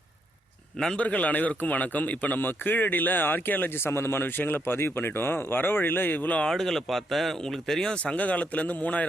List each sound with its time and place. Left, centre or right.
0.9 s speech: left
6.5 s speech: centre; by 9.0 s left